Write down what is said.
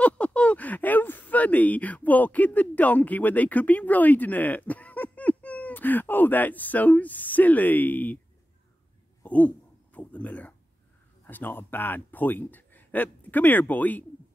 How funny, walking the donkey when they could be riding it. Oh, that's so silly. Oh, thought the miller, that's not a bad point. Come here, boy.